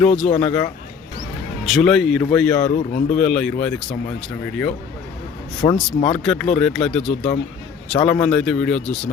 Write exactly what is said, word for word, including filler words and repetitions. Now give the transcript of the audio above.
ఈరోజు అనగా జూలై ఇరవై ఆరు రెండు వేల ఇరవై ఐదుకి సంబంధించిన వీడియో. ఫండ్స్ మార్కెట్లో రేట్లు అయితే చూద్దాం. చాలామంది అయితే వీడియో చూస్తున్నారు.